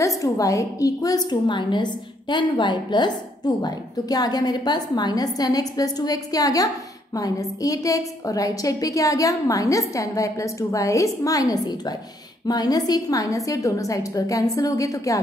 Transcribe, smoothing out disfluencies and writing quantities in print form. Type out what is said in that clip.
Plus 2y equals to minus 10y plus 2y। तो क्या आ गया मेरे पास, minus 10x plus 2x क्या आ गया, माइनस 8x, और राइट साइड पे क्या आ गया, minus 10y plus 2y is minus 8y। Minus 8 minus 8 दोनों साइड्स पर कैंसिल हो गए, तो क्या।